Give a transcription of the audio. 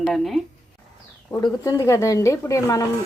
ఉడుకుతుంది కదండి. ఇప్పుడు మనం